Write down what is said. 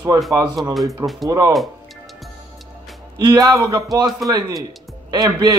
Svoj fazon, ovaj, profurao. I evo ga poslednji NBA.